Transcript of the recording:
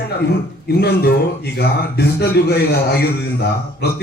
ಇನ್ನೊಂದು, ಈಗ ಡಿಜಿಟಲ್ ಯುಗ ಈಗ ಆಗಿರೋದ್ರಿಂದ ಪ್ರತಿ.